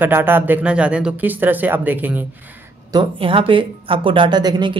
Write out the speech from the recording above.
का डाटा आप देखना चाहते हैं तो किस तरह से आप देखेंगे। तो यहाँ पे आपको डाटा देखने के